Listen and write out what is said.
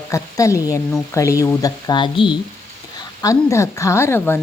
ಕತ್ತಲೆಯನ್ನು ಕಳೆಯುವುದಕ್ಕಾಗಿ ಅಂಧಕಾರವನ್ನು.